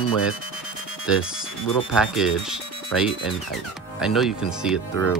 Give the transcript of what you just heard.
With this little package, right? And I know you can see it through.